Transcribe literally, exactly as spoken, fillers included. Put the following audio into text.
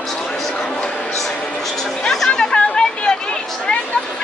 皆さんが考えているより。